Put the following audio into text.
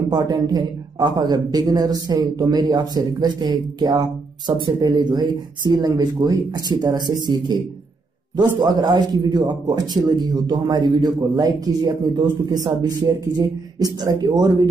Important है। आप अगर बिगिनर्स हैं तो मेरी आपसे रिक्वेस्ट है कि आप सबसे पहले जो है सी लैंग्वेज को ही अच्छी तरह से सीखें। दोस्तों अगर आज की वीडियो आपको अच्छी लगी हो तो हमारी वीडियो को लाइक कीजिए, अपने दोस्तों के साथ भी शेयर कीजिए। इस तरह के और वीडियो।